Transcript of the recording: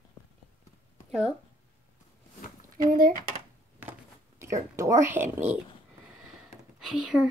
Hello? Anyone there? Your door hit me. I'm here.